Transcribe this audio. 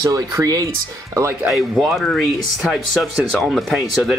So it creates like a watery type substance on the paint so that